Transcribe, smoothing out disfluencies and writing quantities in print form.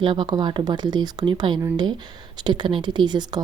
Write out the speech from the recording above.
ఇలా ఒక water bottle తీసుకుని పైనుండే స్టిక్కర్ని అయితే తీసేసుకోవాలి.